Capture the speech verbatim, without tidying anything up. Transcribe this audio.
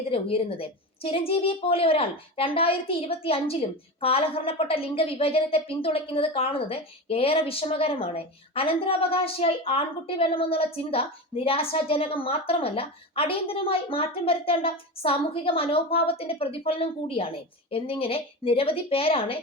ഉയരുന്നത്. ചിരഞ്ജീവിയെ പോലെ ഒരാൾ രണ്ടായിരത്തി ഇരുപത്തി അഞ്ചിലും കാലഹരണപ്പെട്ട ലിംഗവിവേചനത്തെ പിന്തുണയ്ക്കുന്നത് കാണുന്നത് ഏറെ വിഷമകരമാണ്. അനന്തരാവകാശിയായി ആൺകുട്ടി വേണമെന്നുള്ള ചിന്ത നിരാശാജനകം മാത്രമല്ല, അടിയന്തരമായി മാറ്റം വരുത്തേണ്ട സാമൂഹിക മനോഭാവത്തിന്റെ പ്രതിഫലനം കൂടിയാണ് എന്നിങ്ങനെ നിരവധി പേരാണ്.